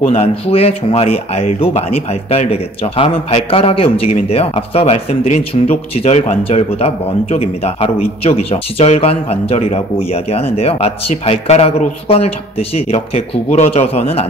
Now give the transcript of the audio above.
난 후에 종아리 알도 많이 발달되겠죠. 다음은 발가락의 움직임인데요. 앞서 말씀드린 중족 지절 관절보다 먼 쪽입니다. 바로 이쪽이죠. 지절간 관절이라고 이야기하는데요. 마치 발가락으로 수건을 잡듯이 이렇게 구부러져서는 안